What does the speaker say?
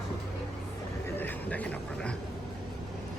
এই যে দেখেন আপনারা।